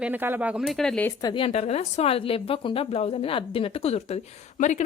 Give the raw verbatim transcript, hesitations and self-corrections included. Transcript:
వెనకాల భాగంలో ఇక్కడ లేస్తుంది అంటారు కదా, సో అది లేవ్వకుండా బ్లౌజ్ అనేది అద్దినట్టు కుదురుతుంది. మరి ఇక్కడ.